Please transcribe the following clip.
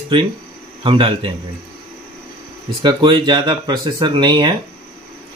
Spring हम डालते हैं फ्रेंड। इसका कोई ज़्यादा प्रोसेसर नहीं है।